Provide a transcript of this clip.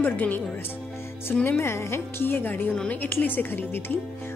Lamborghini Urs. सुनने में आया है कि ये गाड़ी उन्होंने इटली से खरीदी थी।